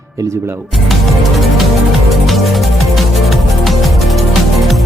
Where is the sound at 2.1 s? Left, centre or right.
Centre.